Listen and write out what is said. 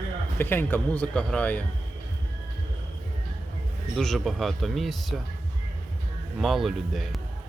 Тихенька музика грає. Дуже багато місця, мало людей.